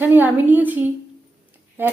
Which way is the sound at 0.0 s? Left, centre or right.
Centre.